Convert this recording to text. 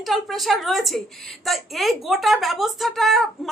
Mental pressure রয়েছেই। তা এই গোটা ব্যবস্থাটা।